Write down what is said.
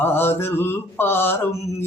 காதல் பாரம்.